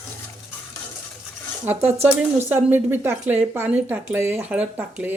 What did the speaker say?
आता चवीनुसार मीठ बी टाकलं आहे, पाणी टाकलं आहे, हळद टाकले.